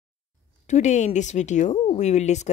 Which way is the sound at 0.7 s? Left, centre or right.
Left.